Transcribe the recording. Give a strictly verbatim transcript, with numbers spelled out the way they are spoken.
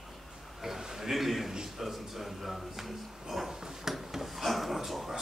Uh, and in the end, this person turns around and says, "Oh, I don't want to talk about.